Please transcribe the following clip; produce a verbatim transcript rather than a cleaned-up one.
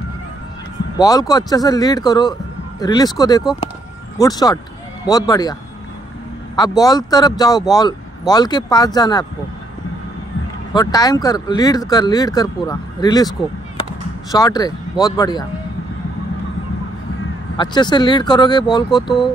Ball को अच्छे से लीड करो, रिलीज को देखो। गुड शॉट, बहुत बढ़िया। आप बॉल तरफ जाओ, बॉल बॉल के पास जाना है आपको और टाइम कर, लीड कर, लीड कर पूरा रिलीज को। शॉट रे, बहुत बढ़िया। अच्छे से लीड करोगे बॉल को तो।